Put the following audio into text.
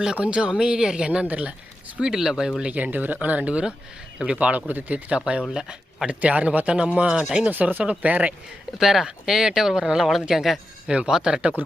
உள்ள கொஞ்சம் அமைதியாக இருக்கு, என்னன்னு தெரில. ஸ்பீடு இல்லை பய உள்ளைக்கு ரெண்டு பேரும். ஆனால் ரெண்டு பேரும் எப்படி பாலை கொடுத்து தேத்துட்டா பய உள்ள. அடுத்து யாருன்னு பார்த்தா நம்ம டைனோசரஸோட பேரா. ஏ எட்டே வர நல்லா வளர்ந்துட்டாங்க. இவன் பார்த்தா ரெட்டை.